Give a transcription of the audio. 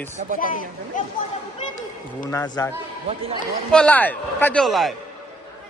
Quer botar o Rian também? Vou na zaga. Bota ele agora. Ô, Laio, cadê o Laio?